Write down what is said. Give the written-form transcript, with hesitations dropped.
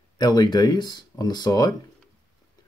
LEDs on the side.